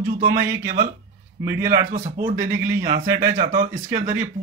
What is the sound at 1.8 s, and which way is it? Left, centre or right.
Speech, right.